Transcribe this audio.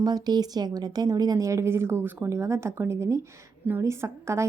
ಟೇಸ್ಟಿಯಾಗಿ ಬರುತ್ತೆ. ನೋಡಿ, ನಾನು 2 ವಿಸಿಲ್ ಕೂಗಿಸ್ಕೊಂಡು ಇವಾಗ ತಗೊಂಡಿದ್ದೀನಿ. ನೋಡಿ, ಸಕ್ಕತ್ತಾಗಿ.